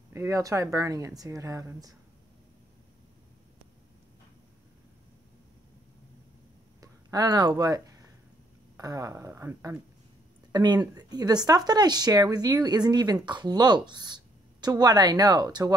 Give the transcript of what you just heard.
Maybe I'll try burning it and see what happens. I don't know, but I mean, the stuff that I share with you isn't even close to what I know, to